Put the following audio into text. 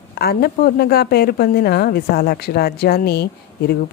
అన్నపూర్ణగా పేరు పొందిన విశాలాక్షి రాజ్యాన్ని ఇరుగు